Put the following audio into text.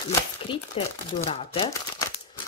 Le scritte dorate.